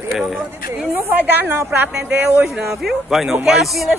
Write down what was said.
E não vai dar não para atender hoje não, viu? Vai não, mas... Porque A fila